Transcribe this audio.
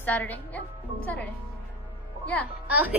Saturday. Yeah, Saturday. Yeah.